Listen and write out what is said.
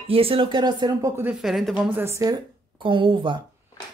Y ese lo quiero hacer un poco diferente. Vamos a hacer con uva.